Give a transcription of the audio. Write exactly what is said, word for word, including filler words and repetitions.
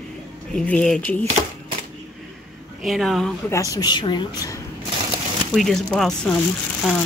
Veggies. And uh, we got some shrimps. We just bought some um,